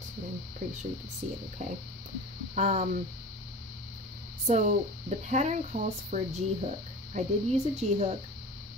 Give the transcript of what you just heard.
I'm pretty sure you can see it okay. So the pattern calls for a G-hook. I did use a G-hook.